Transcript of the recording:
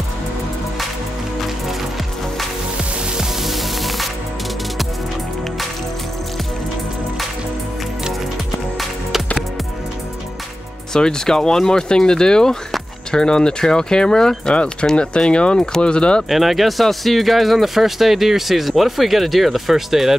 So we just got one more thing to do. Turn on the trail camera. All right, let's turn that thing on and close it up. And I guess I'll see you guys on the first day of deer season. What if we get a deer the first day? That'd